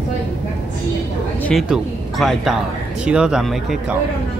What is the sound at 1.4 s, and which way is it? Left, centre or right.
Speech, centre.